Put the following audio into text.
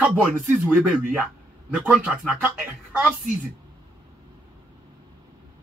Boy no season wei bɛ wie a, ne contract na aka half season.